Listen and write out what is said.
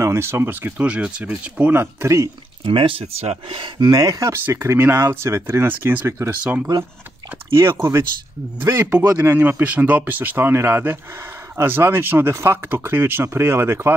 Oni somborski tužioci već puna 3 meseca ne hapse kriminalce, veterinarske inspektore Sombora, iako već 2,5 godine njima pišem dopise šta oni rade, a zvanično de facto krivična prijava.